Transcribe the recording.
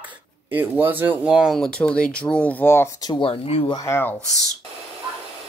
It wasn't long until they drove off to our new house.